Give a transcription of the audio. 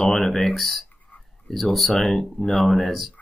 Sine of x is also known as